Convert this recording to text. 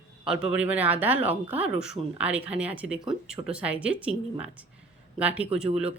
অল্প পরিমাণে আদা, লঙ্কা, রসুন। আর এখানে আছে দেখুন ছোটো সাইজের চিংড়ি মাছ। গাঠি কচুগুলো।